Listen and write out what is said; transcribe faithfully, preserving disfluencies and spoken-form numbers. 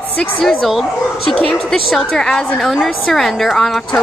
Six years old. She came to the shelter as an owner's surrender on October.